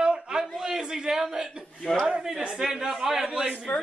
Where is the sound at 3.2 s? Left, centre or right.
Centre.